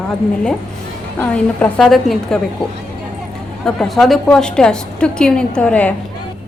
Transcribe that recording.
ಆದಮೇಲೆ ಇನ್ನು ಪ್ರಸಾದಕ್ಕೆ ನಿಂತ್ಕೋಬೇಕು. ಪ್ರಸಾದಕ್ಕೂ ಅಷ್ಟೇ, ಅಷ್ಟು ಕ್ಯೂ ನಿಂತವ್ರೆ.